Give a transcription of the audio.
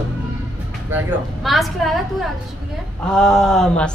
Mask लाया तू राजेश के लिए? हाँ।